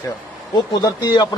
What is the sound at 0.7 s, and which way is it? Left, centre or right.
Speech, left.